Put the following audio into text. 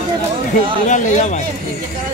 पूरा ले जा भाई।